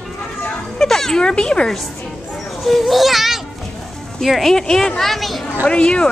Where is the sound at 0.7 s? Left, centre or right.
Centre.